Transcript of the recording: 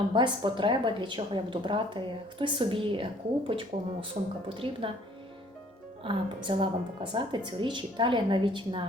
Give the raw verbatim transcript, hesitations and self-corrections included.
Без потреби, для чого я буду брати. Хтось собі купить, кому сумка потрібна. А взяла вам показати цю річ. Італія навіть на.